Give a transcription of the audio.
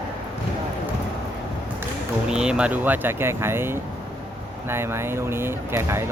ลูกนี้มาดูว่าจะแก้ไข ได้ไหมลูกนี้แก้ไข